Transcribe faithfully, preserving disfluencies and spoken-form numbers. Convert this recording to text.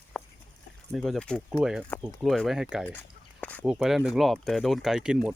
นี่ก็จะปลูกกล้วยครับปลูกกล้วยไว้ให้ไก่ ปลูกไปแล้วหนึ่งรอบแต่โดนไก่กินหมด